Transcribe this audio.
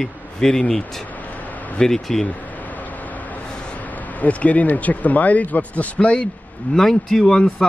Very neat, very clean. Let's get in and check the mileage. What's displayed? 91,000.